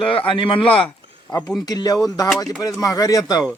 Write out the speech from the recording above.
आणि म्हणला आपण किल्ल्याहून 10 वाजेपर्यंत माघारी येत आहोत.